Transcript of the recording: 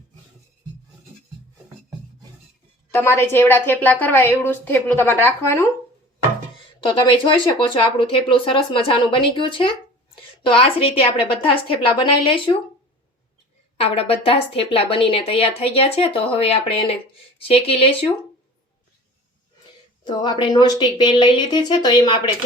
તમારે જેવડા થેપલા કરવા એવડું જ થેપલું તમારે રાખવાનું. તો તમે જોઈ શકો છો, આપણું થેપલું સરસ મજાનું બની ગયું છે. તો આ જ રીતે આપણે બધા જ થેપલા બનાવી લઈશું. આપણા બધા જ થેપલા બનીને તૈયાર થઈ ગયા છે. તો હવે આપણે એને શેકી લઈશું. તો આપણે નોનસ્ટિક પેન લઈ લીધી છે, તો એમાં આપણે